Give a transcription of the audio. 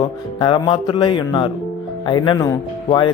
నరమాత్రులై ఉన్నారు. అయినను వారి.